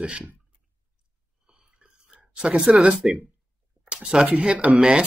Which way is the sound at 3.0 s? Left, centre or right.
Centre.